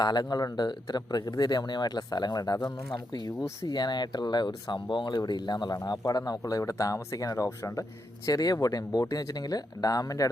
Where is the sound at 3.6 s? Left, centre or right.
Left.